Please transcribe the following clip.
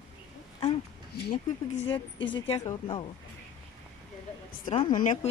А, някои пък излетяха отново. Странно, някои.